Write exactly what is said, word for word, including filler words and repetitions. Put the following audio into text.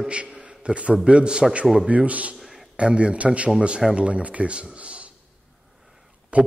That forbids sexual abuse and the intentional mishandling of cases. Pope